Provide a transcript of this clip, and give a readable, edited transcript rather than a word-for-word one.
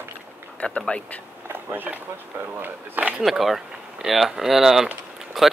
Got the bike. Where's your clutch pedal at? Is it It's in the car. Yeah, and then clutch.